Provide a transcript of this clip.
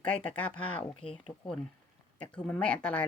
ใกล้ตะกร้าผ้าโอเค ทุกคน แต่คือมันไม่อันตราย